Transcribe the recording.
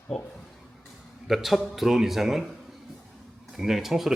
나 첫 들어온 인상은 굉장히 청소를.